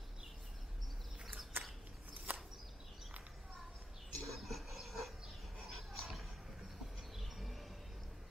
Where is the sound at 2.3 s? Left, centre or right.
Right.